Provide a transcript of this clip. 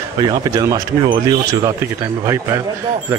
और यहाँ पे जन्माष्टमी, होली और शिवरात्रि के टाइम में भाई पैर।